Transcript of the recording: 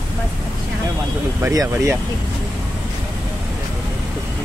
बढ़िया बढ़िया।